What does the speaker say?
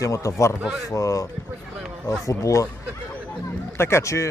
Темата ВАР в футбола. Така че